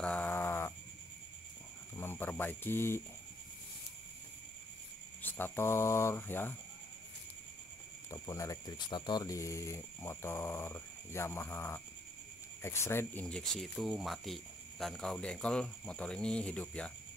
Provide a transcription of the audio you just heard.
Cara memperbaiki stator ya, ataupun elektrik stator di motor Yamaha X-Raid injeksi itu mati, dan kalau di engkel motor ini hidup ya.